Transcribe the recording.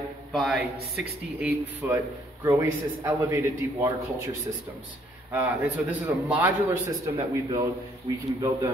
by 68 foot Groasis elevated deep water culture systems. And so this is a modular system that we build. We can build them.